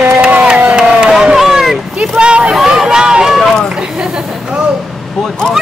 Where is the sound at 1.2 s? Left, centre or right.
Centre.